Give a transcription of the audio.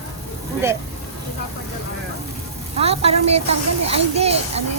Hindi. Ah, parang may tanggal eh. Ay, hindi. Ano?